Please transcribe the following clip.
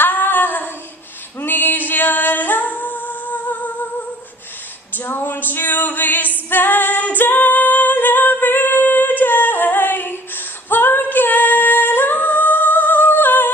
I need your love. Don't you be spending every day working away.